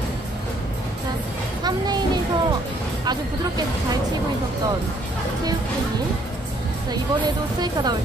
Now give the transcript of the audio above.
자, 3레인에서 아주 부드럽게 잘 치고 있었던 최욱진님. 자, 이번에도 스트레이트가 나올.